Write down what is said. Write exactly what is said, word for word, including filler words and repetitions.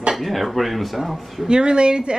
Yeah, everybody in the South, sure. You're related to